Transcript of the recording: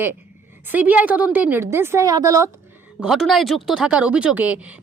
CBI তদন্তের নির্দেশ দেয় আদালত। ঘটনায় যুক্ত থাকার অভিযোগে।